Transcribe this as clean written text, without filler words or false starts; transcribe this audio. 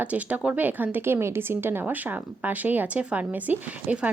চেষ্টা করবে এখান থেকে মেডিসিনটা নেওয়ার। পাশেই আছে ফার্মেসি। এই।